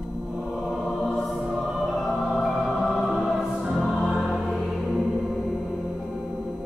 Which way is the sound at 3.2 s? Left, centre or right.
Centre.